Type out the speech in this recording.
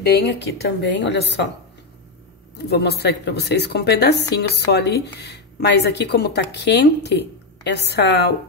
Bem aqui também, olha só. Vou mostrar aqui pra vocês com um pedacinho só ali. Mas aqui, como tá quente, essa